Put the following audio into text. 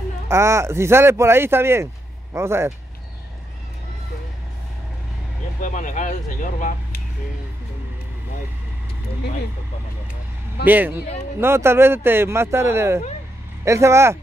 Ah, si sale por ahí está bien. Vamos a ver. ¿Quién puede manejar a ese señor, va? Sí, maestro para manejar. Bien, no, tal vez más tarde. Él se va.